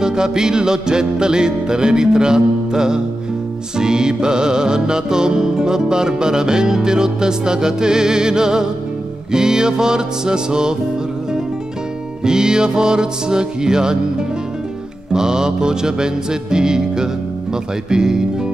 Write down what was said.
Capillo, oggetto, lettere ritratta. Si pe' na tomba barbaramente rotta sta catena, io forza soffro, io forza chiagno, ma poi ci penso e dico, ma fai pena.